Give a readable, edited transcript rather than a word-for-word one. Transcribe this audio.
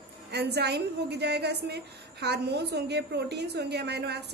Enzyme हो जाएगा इसमें, हार्मोन्स होंगे, प्रोटीन्स होंगे, अमाइनो एसिड।